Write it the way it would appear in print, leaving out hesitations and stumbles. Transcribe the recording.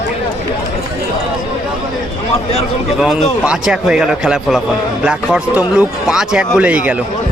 এবং 5-1 হয়ে গেল খেলার ফলাফল। ব্ল্যাক হর্স তমলুক 5-1 গোলে এগিয়ে গেল।